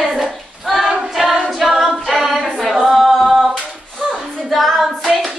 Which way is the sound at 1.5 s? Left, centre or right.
Centre.